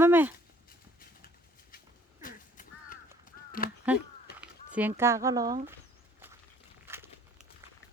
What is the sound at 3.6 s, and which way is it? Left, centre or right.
Speech, left.